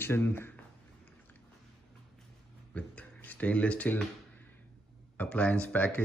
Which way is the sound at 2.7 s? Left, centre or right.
Centre.